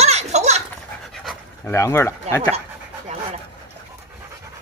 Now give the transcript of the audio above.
了，头了，凉快了，还炸。凉快了。